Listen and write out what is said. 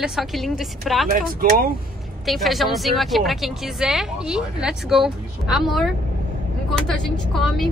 Olha só que lindo esse prato. Let's go. Tem feijãozinho aqui pra quem quiser e let's go. Amor, enquanto a gente come,